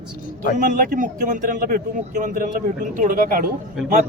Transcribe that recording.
तुम्ही म्हणला की मुख्यमंत्र्यांना भेटू, मुख्यमंत्र्यांना भेटून तोडगा काढू. मात्र.